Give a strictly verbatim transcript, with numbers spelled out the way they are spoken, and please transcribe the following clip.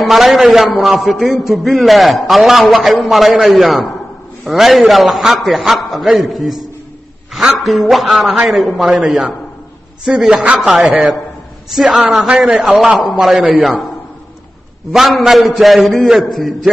Malaynayaan munaafiqiintu billaah Allah waxay u malaynayaan hayra alxaqi, xaq hayrkiis, xaqii wax aan ahaynay u malaynayaan, sidii xaqa aheed si aan ahaynay Allah u malaynayaan. Danna aljaahiliyati.